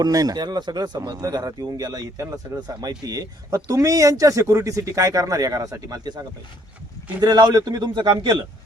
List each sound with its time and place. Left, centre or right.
0.0 s a man's voice: right
2.6 s a man's voice: right
7.2 s a man's voice: right